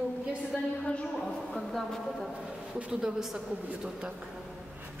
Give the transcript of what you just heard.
Я сюда не хожу, а когда вот это, вот туда высоко будет вот так.